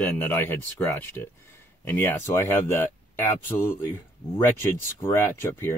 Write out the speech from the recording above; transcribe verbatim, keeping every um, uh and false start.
Then that I had scratched it. And yeah, so I have that absolutely wretched scratch up here.